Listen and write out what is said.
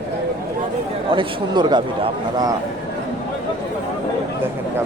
অনেক সুন্দর গাভীটা, আপনারা দেখেন।